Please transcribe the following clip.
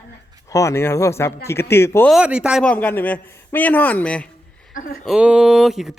ฮ้อนนี่ครับโทรศัพท์ขี้กระตือกโพดนี่ตายพร้อมกันนี่ไหมไม่ยันฮ้อนไหม โอ้ขี้กระ